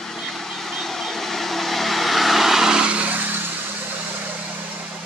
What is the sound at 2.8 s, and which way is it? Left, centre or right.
Vehicle, right.